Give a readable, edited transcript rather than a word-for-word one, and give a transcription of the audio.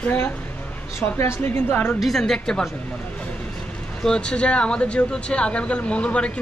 আপনারা শপে আসলে কিন্তু আরও ডিজাইন দেখতে পারবেন। তো হচ্ছে যে আমাদের যেহেতু হচ্ছে আগামীকাল মঙ্গলবারে।